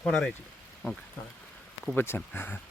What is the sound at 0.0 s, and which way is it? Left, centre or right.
Speech, centre.